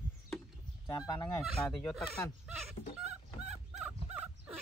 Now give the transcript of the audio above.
ចាំប៉ាហ្នឹងហើយប៉ាទៅយកទឹកសិន។